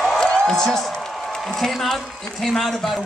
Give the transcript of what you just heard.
It's just, it came out about a